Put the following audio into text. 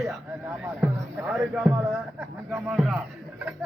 யாரு காமால? காமாலா.